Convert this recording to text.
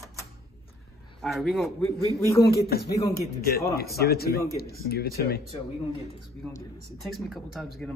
All right, we gonna get this. We gonna get this. Hold on. Give it to me. We gonna get this. Give it to me. Chill. We gonna get this. We gonna get this. It takes me a couple times to get them.